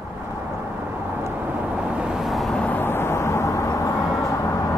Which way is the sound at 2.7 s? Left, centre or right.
Left.